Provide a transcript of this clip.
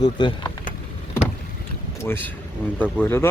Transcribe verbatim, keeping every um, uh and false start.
Ось він так виглядає.